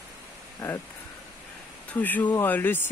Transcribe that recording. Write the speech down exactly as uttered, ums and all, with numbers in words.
Hop. Toujours le